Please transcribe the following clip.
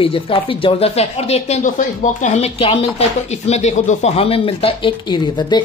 Pages काफी जबरदस्त है। और देखते हैं दोस्तों इस बॉक्स में हमें क्या मिलता है। तो इसमें देखो दोस्तों हमें मिलता है एक इरेजर, देख।